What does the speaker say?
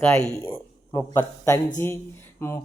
35.